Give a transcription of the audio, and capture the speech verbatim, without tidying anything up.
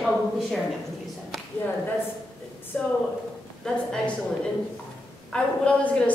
I will be sharing that with you, so. Yeah, that's, so, that's excellent. And I, what I was gonna